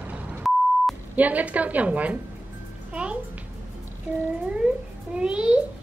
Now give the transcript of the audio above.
Yang, let's count, Yang. 1. 1, 2, 3.